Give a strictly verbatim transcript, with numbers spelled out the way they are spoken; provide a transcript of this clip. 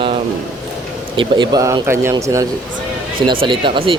Um, iba-iba ang kanyang sinas- sinasalita kasi.